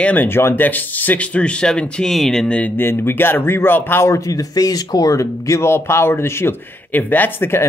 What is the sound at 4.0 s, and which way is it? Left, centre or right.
Speech, left.